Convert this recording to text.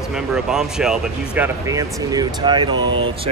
Member of Bombshell, but he's got a fancy new title. Check